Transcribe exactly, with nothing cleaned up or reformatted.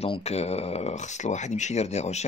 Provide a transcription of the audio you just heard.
Donc خص الواحد يمشي يدير des recherches.